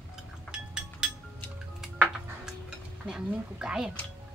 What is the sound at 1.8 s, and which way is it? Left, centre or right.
Music, centre.